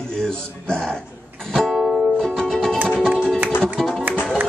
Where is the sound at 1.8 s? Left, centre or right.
Centre.